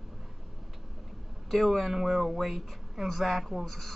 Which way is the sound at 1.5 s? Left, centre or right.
Centre.